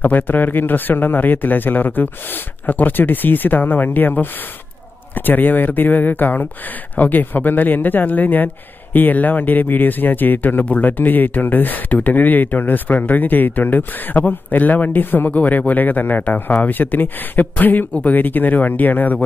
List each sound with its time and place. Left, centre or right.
0.0 s speech: left